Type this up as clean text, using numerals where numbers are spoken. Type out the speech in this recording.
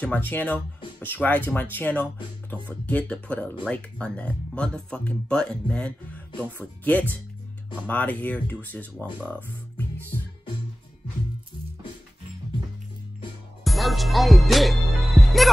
To my channel, subscribe to my channel, but don't forget to put a like on that motherfucking button, man. Don't forget. I'm out of here. Deuces, one love. Peace. Merch on deck.